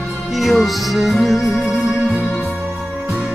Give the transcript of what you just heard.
寄せぬ。